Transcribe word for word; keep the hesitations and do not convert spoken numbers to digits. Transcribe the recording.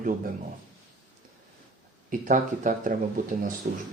Любимо. І так, і так треба бути на службі.